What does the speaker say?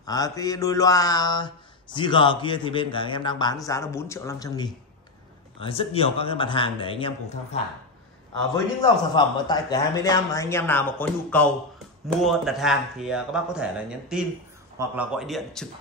Cái đôi loa JG kia thì bên cả anh em đang bán giá là 4.500.000. Rất nhiều các cái mặt hàng để anh em cùng tham khảo. Với những dòng sản phẩm ở tại cửa hàng bên em mà anh em nào mà có nhu cầu mua đặt hàng thì các bác có thể là nhắn tin hoặc là gọi điện trực.